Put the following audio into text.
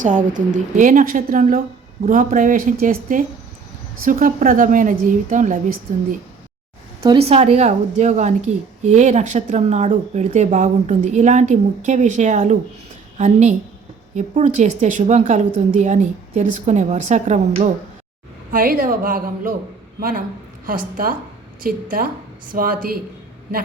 సాగుతుంది? ఏ నక్షత్రంలో గృహప్రవేశం చేస్తే సుఖప్రదమైన జీవితం లభిస్తుంది? తొలిసారిగా ఉద్యోగానికి ఏ నక్షత్రం నాడు పెడితే బాగుంటుంది? ఇలాంటి ముఖ్య విషయాలు అన్నీ ఎప్పుడు చేస్తే శుభం కలుగుతుంది అని తెలుసుకునే వరుస క్రమంలో ఐదవ భాగంలో మనం హస్త, చిత్త, స్వాతి.